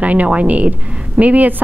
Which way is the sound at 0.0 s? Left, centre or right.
Right.